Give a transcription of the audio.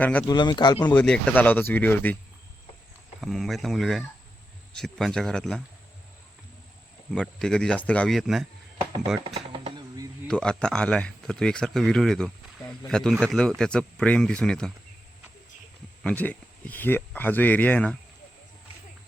कारण का तुला मी काल पण बघितली, एकटाच आला होतास विहिरीवरती. हा मुंबईतला मुलगा आहे, शितपांच्या घरातला, बट ते कधी जास्त गावी येत नाही. बट तो आता आला आहे तर तो एकसारखं विहिरीवर येतो. त्यातून त्यातलं त्याचं प्रेम दिसून येतं. म्हणजे हा जो एरिया आहे ना.